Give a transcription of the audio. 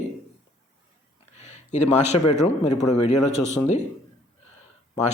ఇది master bedroom, మీరు ఇప్పుడు వీడియోలో చూస్తుంది.